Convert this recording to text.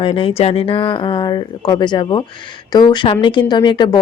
হয় নাই, জানি না আর কবে যাব। তো সামনে কিন্তু আমি একটা।